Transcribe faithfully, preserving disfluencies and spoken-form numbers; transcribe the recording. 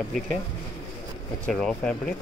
Fabric है, it's a raw fabric.